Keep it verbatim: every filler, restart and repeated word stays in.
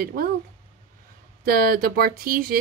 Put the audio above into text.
Well, the, the Bartesian.